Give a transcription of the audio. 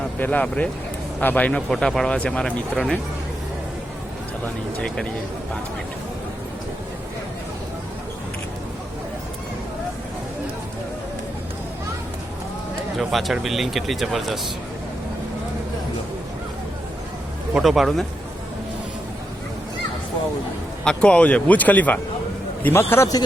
પહેલાં આપણે આ ભાઈનો ફોટા પાડવા છે મારા મિત્રોને. ચાલો, એન્જોય કરીએ 5 મિનિટ. જો, પાછળ બિલ્ડિંગ કેટલી જબરજસ્ત. ફોટો પાડું ને? આખો આવો છે. Burj Khalifa. દિમાગ ખરાબ છે કે?